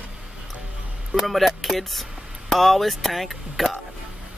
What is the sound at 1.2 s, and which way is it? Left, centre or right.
Speech, centre.